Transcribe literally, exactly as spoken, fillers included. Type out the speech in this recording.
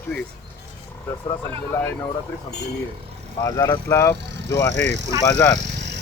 पंचवीस दसरा संपलेला आहे, नवरात्री संपलेली आहे. बाजारातला जो आहे फुलबाजार.